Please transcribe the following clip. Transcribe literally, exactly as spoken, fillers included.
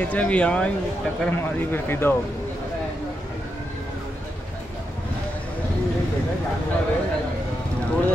जब यहाँ ही टक्कर मारी फिर सीधा हो गया।